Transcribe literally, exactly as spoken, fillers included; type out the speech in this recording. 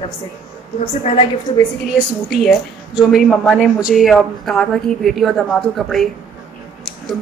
तरफ से। तो सबसे पहला गिफ्ट तो बेसिकली ये सूट ही है जो मेरी मम्मा ने मुझे कहा था कि बेटी और दामाद को कपड़े तुम।